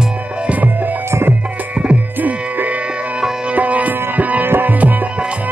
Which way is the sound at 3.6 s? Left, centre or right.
Right.